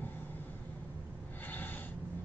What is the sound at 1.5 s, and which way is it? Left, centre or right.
Snort, left.